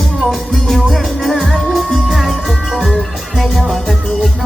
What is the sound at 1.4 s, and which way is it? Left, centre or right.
Music, centre.